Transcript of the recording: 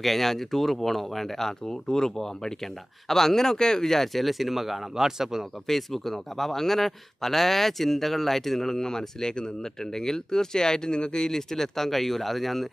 Okay, ഞാൻ tour പോകണോ വേണ്ടേ, ആ ടൂറ് പോകാം, പഠിക്കണ്ട. അപ്പോൾ അങ്ങനെയൊക്കെ വിചാരിച്ച്, അല്ലെങ്കിൽ സിനിമ കാണാം, വാട്സപ്പ് നോക്കാം, ഫേസ്ബുക്ക് നോക്കാം. അപ്പോൾ അങ്ങനെ പല ചിന്തകളിലായിട്ട് നിങ്ങളിങ്ങനെ മനസ്സിലേക്ക് നിന്നിട്ടുണ്ടെങ്കിൽ തീർച്ചയായിട്ടും നിങ്ങൾക്ക് ഈ ലിസ്റ്റിലെത്താൻ കഴിയൂല. അത് ഞാൻ